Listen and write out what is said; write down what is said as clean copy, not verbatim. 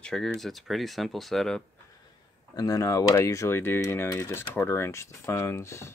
Triggers, it's pretty simple setup. And then what I usually do, you know, you just quarter inch the phones.